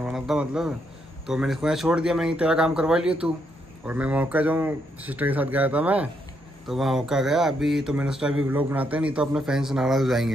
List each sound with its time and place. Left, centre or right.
0.0 s cricket: centre
1.2 s speech: centre